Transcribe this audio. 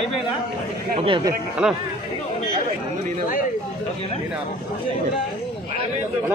Okay okay Anna.